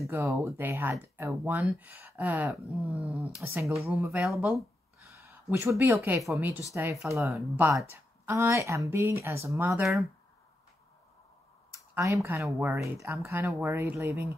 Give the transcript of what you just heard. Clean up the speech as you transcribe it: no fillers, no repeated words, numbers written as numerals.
Ago, they had a single room available, which would be okay for me to stay alone. But I am being as a mother, I am kind of worried. I'm kind of worried leaving.